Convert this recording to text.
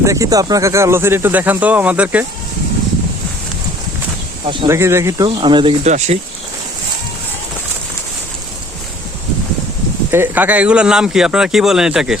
দেখি তো আপনার কাকা লতির একটু দেখান তো আমাদেরকে। দেখি দেখি একটু, আমি দেখি একটু আসি। কাকা এগুলোর নাম কি, আপনারা কি বলেন এটাকে?